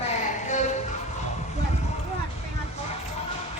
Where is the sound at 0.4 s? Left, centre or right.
Left.